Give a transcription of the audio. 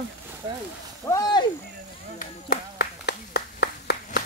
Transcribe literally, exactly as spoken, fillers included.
¡Ay!